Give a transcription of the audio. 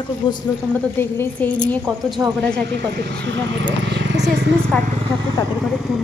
ঠাকুর বসলো, তোমরা তো দেখলেই, সেই নিয়ে কত ঝগড়াঝাটি কত কিছুই না হলো। তো শেষমেশ কার্তিক ঠাকুর তাদের ঘরে তুলে।